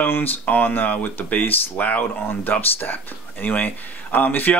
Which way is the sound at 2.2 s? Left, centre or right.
Left.